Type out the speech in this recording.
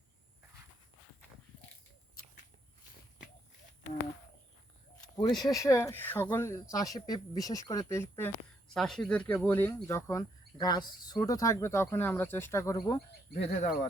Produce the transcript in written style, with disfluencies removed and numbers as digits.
পরিশেষে সকল চাষি, বিশেষ করে পেঁপে চাষিদেরকে বলি, যখন গাছ ছোট থাকবে তখনই আমরা চেষ্টা করব বেঁধে দেওয়ার।